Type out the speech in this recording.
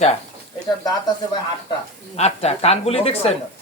এটার দাঁত আছে ভাই 8টা। 8টা। কানগুলি দেখছেন?